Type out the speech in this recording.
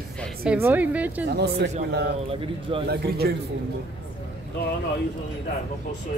Sì, E voi invece? La nostra è quella la grigia in fondo. No, io sono in Italia, non posso.